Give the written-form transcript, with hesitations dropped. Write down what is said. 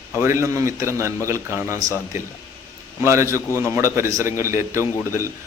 അവരിൽ നിന്നും ഇത്തരം നന്മകൾ കാണാൻ സാധ്യമല്ല. നമ്മൾ ആലോചിച്ച് നോക്കൂ, നമ്മുടെ പരിസരങ്ങളിൽ ഏറ്റവും കൂടുതൽ